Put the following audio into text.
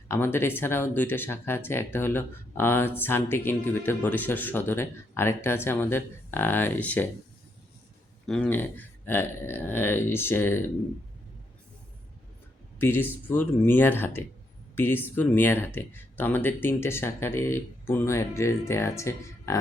আমাদের এছাড়াও দুইটা শাখা আছে, একটা হলো সানটেক ইনকিউবেটর বরিশাল সদরে, আরেকটা আছে আমাদের সে পিরিজপুর মিয়ারহাটে, পিরিজপুর মিয়ারহাটে। তো আমাদের তিনটে শাখারই পূর্ণ অ্যাড্রেস দেওয়া আছে।